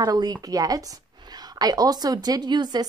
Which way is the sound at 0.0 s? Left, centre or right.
Right.